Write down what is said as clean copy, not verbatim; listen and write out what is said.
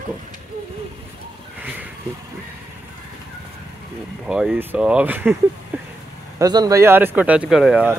भाई साहब हसन भाई यार इसको टच करो यार।